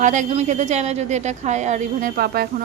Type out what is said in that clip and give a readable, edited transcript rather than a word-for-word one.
ভাত একদমই খেতে চায় না যদি এটা খায়। আর ইভানের পাপা এখনও।